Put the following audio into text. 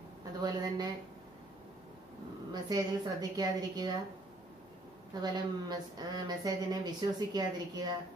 അതുപോലെ തന്നെ മെസ്സേജിൽ ശ്രദ്ധിക്കാതിരിക്കുക, അതുപോലെ മെസ്സേജിനെ വിശ്വസിക്കാതിരിക്കുക.